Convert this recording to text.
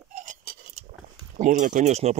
Можно, конечно,